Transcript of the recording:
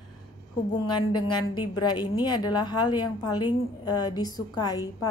Hubungan dengan Libra ini adalah hal yang paling disukai.